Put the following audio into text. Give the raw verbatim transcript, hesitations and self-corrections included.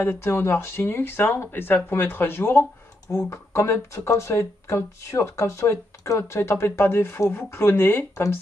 Adapté dans Arch Linux, hein, et ça pour mettre à jour. Vous, comme, comme sur les, comme sur, comme sur les, comme sur les templates par défaut, vous clonez, comme.